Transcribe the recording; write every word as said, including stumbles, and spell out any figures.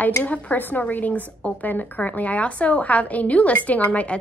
I do have personal readings open currently. I also have a new listing on my